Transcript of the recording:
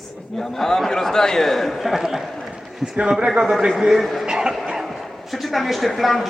Ja mam i rozdaję. Wszystkiego dobrego, dobrej gry. Przeczytam jeszcze plan.